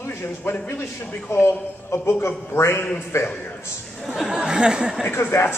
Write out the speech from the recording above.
Illusions, when it really should be called a book of brain failures. Because that's